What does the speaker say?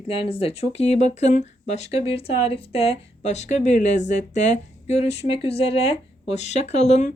Kendinize çok iyi bakın. Başka bir tarifte, başka bir lezzette görüşmek üzere. Hoşça kalın.